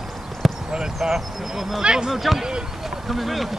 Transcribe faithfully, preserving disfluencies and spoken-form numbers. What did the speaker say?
Well done, Go on, Mel, go on, Mel, jump! Come in, Mel.